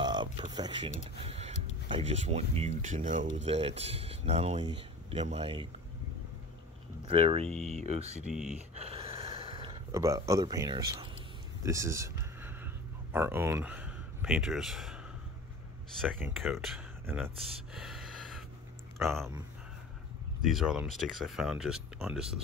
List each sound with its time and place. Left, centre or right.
0.0 s typing: centre
1.2 s a sound: centre
1.9 s speech: centre
7.1 s speech: centre
7.4 s speech: centre
7.8 s speech: right
8.3 s speech: centre
8.7 s gasp: centre
11.6 s a sound: centre
16.0 s speech: centre
20.4 s speech: centre